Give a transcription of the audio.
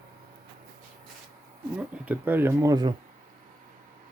Ну і тепер я можу.